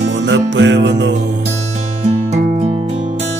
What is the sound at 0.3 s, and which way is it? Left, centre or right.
Music, right.